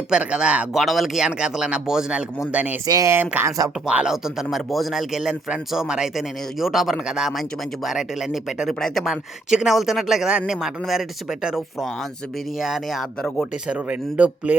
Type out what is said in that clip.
చెప్పారు కదా, గొడవలకి వెనకాతలన్న భోజనాలకి ముందని same concept follow అవుతుంటాను. మరి భోజనాలకి వెళ్ళాను ఫ్రెండ్స్. మరి అయితే నేను యూట్యూబర్ని కదా, మంచి మంచి వెరైటీలు అన్నీ పెట్టారు. ఇప్పుడైతే మన చికెన్ ఎవరు తినట్లే కదా, అన్ని మటన్ వెరైటీస్ పెట్టారు. ప్రాన్స్ బిర్యానీ అద్దరు కొట్టేశారు. 2 ప్లేట్లు.